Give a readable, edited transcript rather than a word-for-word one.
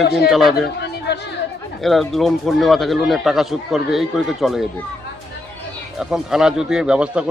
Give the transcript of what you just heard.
দিন চালাবে। এরা লোন ফোন নেওয়া থাকে, লোনের টাকা শোধ করবে, এই করে তো চলে এদের। এখন থানা যদি ব্যবস্থা।